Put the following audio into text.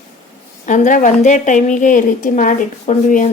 ಅಂದ್ರೆ ಒಂದೇ ಟೈಮಿಗೆ ಈ ರೀತಿ ಮಾಡಿ ಇಟ್ಕೊಂಡ್ವಿ.